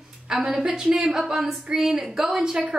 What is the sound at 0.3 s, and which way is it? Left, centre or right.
A woman's voice, centre.